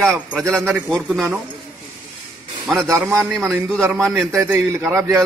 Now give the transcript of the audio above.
ప్రజలందరినీ కోరుతున్నాను, మన ధర్మాన్ని, మన హిందూ ధర్మాన్ని ఎంతైతే వీళ్ళు ఖరాబ్ చేయాలి.